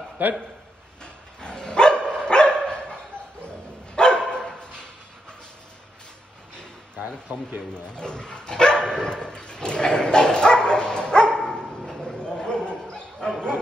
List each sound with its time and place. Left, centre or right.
0.2 s a man's voice: right
1.0 s dog: left
4.5 s a sound: left
7.3 s a man's voice: right
7.7 s speech: left
11.8 s bow-wow: left
12.2 s dog: left